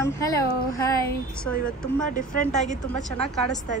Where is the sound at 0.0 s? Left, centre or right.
Centre.